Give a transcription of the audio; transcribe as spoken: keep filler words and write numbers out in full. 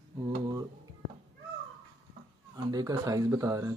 और अंडे का साइज़ बता रहा है।